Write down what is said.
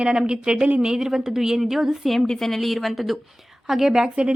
ನಮಗೆ ಥ್ರೆಡ್ಡಲ್ಲಿ ನೇಯ್ದಿರುವಂಥದ್ದು ಏನಿದೆಯೋ ಅದು ಸೇಮ್ ಡಿಸೈನಲ್ಲಿ ಇರುವಂಥದ್ದು. ಹಾಗೆ ಬ್ಯಾಕ್ ಸೈಡಲ್ಲಿ.